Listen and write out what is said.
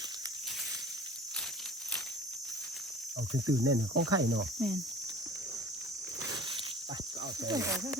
เอาตื่นๆ แน่นี่ของไข่เนาะ แม่น ไป เอาใส่